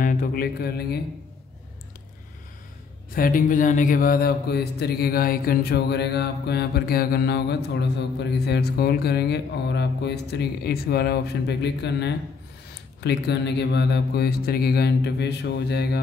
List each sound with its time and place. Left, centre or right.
0.0 s mantra: left
3.2 s mantra: left
13.0 s speech: left